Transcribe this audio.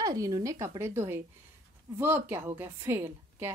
रीनू ने कपड़े धोए। वर्ब क्या हो गया? फेल। क्या?